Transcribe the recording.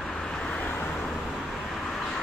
(no speech)